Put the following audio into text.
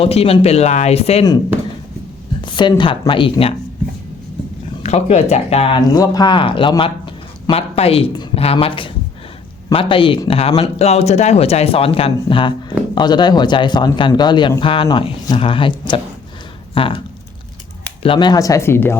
ที่มันเป็นลายเส้น เส้นถัดมาอีกเนี่ย เขาเกิดจากการรวบผ้าแล้วมัดไปอีกนะคะมัดไปอีกนะคะเราจะได้หัวใจซ้อนกันนะคะเราจะได้หัวใจซ้อนกันก็เรียงผ้าหน่อยนะคะ ให้จับ แล้วแม่เขาใช้สีเดียว